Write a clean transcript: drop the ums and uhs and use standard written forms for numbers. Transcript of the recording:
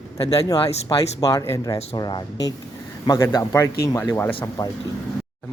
Tandaan nyo ha, Spice Bar and Restaurant. Maganda ang parking, maaliwalas ang parking.